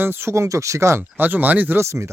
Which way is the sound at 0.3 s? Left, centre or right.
Right.